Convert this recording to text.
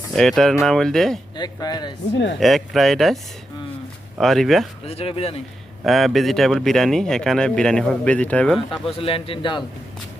এটার নাম হইল egg fried rice. Egg fried rice. আর ইবা? ভেজিটেবল বিরিয়ানি। ভেজিটেবল বিরিয়ানি, এখানে বিরিয়ানি হবে ভেজিটেবল। তারপর হচ্ছে লেন্টিল ডাল।